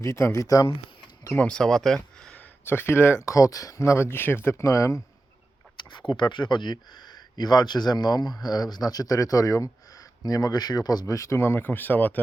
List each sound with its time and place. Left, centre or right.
0.0 s speech: left
0.4 s speech: left
1.5 s speech: centre
2.6 s speech: left
3.2 s speech: left
5.9 s speech: left
11.0 s speech: left